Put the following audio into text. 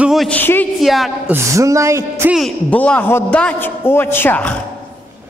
Звучить як знайти благодать у очах.